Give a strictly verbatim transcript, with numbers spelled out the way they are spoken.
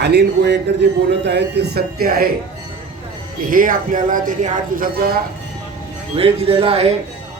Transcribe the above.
अनिल गोयेकर जे बोलत आहेत ते सत्य आहे. हे आपल्याला त्यांनी आठ दिवसाचा वेळ दिलेला आहे.